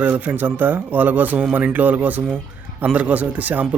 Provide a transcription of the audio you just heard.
కదా ఫ్రెండ్స్ అంతా వాళ్ళ కోసము, మన ఇంట్లో వాళ్ళ కోసము, అందరి కోసం అయితే షాంపూలు.